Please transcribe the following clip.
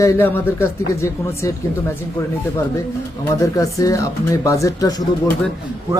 চাইলে আমাদের কাছ থেকে যে কোনো সেট কিন্তু ম্যাচিং করে নিতে পারবে। আমাদের কাছে আপনি বাজেটটা শুধু বলবেন, পুরো।